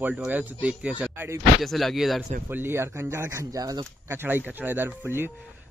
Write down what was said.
Fault वगैरह, तो देखते हैं। चल गाड़ी पीछे से लगी इधर से फुल्ली यार, खंजा खंजा मतलब कचड़ा ही कचरा इधर फुल्ली।